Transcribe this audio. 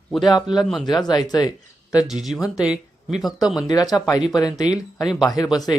उद्या आपल्याला मंदिरात जायचंय. तर जीजी म्हणते, मी फक्त मंदिराच्या पायरीपर्यंत येईल आणि बाहेर बसेल.